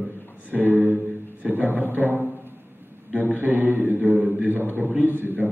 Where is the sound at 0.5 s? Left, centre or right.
Right.